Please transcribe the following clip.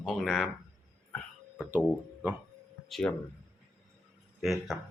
ห้องน้ำ ประตูเนาะเชื่อม โอเคครับ